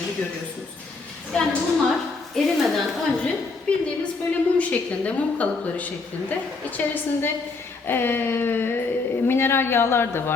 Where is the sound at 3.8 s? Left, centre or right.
Centre.